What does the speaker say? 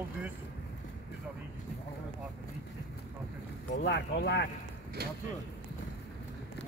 Düz. Düz al, iyi. Aferin, iyi. Aferin. Kollar, kollar. Batu.